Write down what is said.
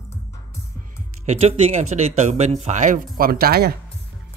Thì trước tiên em sẽ đi từ bên phải qua bên trái nha.